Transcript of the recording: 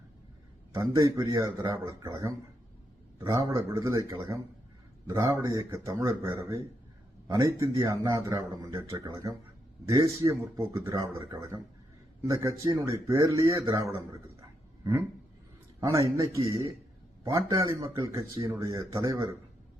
தந்தை பெரியார் திராவிடர் கழகம், திராவிட விடுதலை கழகம், திராவிட இயக்க தமிழர் பேரவை, அனைத்திந்திய அண்ணா திராவிட முன்னேற்றக் கழகம், தேசிய முற்போக்கு திராவிடர் கழகம், இந்த கட்சியினுடைய பேர்லேயே திராவிடம் இருக்குது. ஆனா இன்னைக்கு பாட்டாளி மக்கள் கட்சியினுடைய தலைவர்